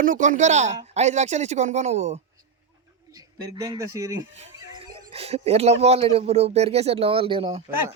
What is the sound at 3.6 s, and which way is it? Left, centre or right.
Speech, centre.